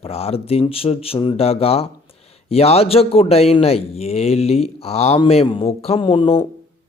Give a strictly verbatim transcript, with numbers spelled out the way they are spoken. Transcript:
ప్రార్థించుచుండగా యాజకుడైన ఏలీ ఆమె ముఖమును.